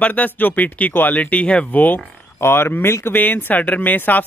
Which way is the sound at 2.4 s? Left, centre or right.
Left.